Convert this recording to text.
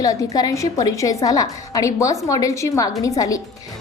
अधिकाऱ्यांशी परिचय झाला आणि बस मॉडेलची मागणी झाली.